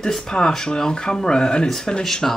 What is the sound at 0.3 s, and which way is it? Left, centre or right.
Speech, centre.